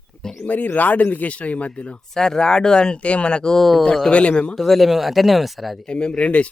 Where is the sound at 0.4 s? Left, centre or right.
Left.